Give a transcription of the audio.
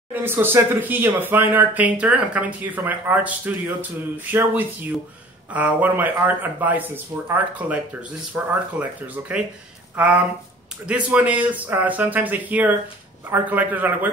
My name is Jose Trujillo. I'm a fine art painter. I'm coming to you from my art studio to share with you one of my art advices for art collectors. This is for art collectors, okay? This one is, sometimes I hear art collectors are like,